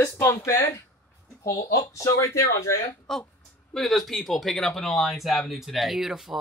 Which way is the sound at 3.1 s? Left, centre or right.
Centre.